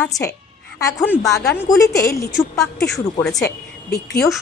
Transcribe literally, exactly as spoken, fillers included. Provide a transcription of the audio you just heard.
আছে। এখন বাগানগুলিতে লিচু পাকতে শুরু করেছে, বিক্রিও।